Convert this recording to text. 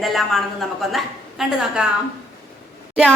എന്തെല്ലാമാണെന്ന് നമുക്കൊന്ന് കണ്ടു നോക്കാം.